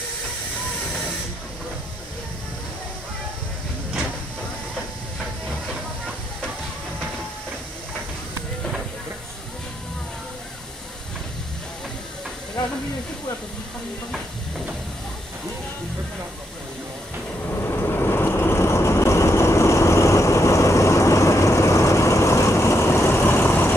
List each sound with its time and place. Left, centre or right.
17.6 s vehicle: left